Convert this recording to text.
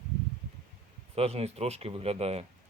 Саджанець трошки виглядає.